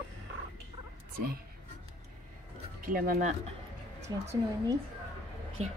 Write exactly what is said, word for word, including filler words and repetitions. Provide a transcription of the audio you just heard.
Tiens. Puis là, maman, tu viens-tu, Noémie? Viens.